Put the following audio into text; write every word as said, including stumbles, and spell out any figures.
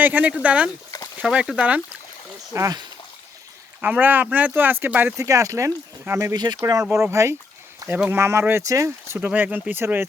এখানে একটু দাঁড়ান, সবাই একটু দাঁড়ান। আহ, আমরা আপনারা তো আজকে বাইরে থেকে আসলেন, আমি বিশেষ করে আমার বড় ভাই এবং মামা রয়েছে, ছোট ভাই একজন পিছে রয়েছে।